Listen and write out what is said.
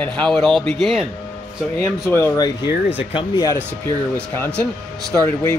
And how it all began. So AMSOIL right here is a company out of Superior, Wisconsin. Started way,